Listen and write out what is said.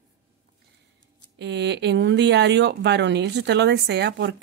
En un diario varonil, si usted lo desea, porque